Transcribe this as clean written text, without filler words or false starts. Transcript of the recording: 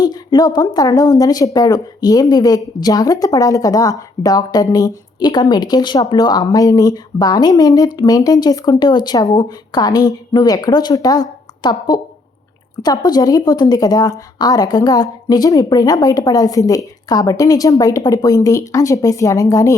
లోపం తనలో ఉందని చెప్పాడు. ఏం వివేక్, జాగ్రత్త పడాలి కదా. డాక్టర్ని ఇక మెడికల్ షాప్లో అమ్మాయిని బాగానే మెయింటైన్ చేసుకుంటూ వచ్చావు. కానీ నువ్వెక్కడో చోట తప్పు తప్పు జరిగిపోతుంది కదా. ఆ రకంగా నిజం ఎప్పుడైనా బయటపడాల్సిందే. కాబట్టి నిజం బయటపడిపోయింది అని చెప్పేసి అనగానే.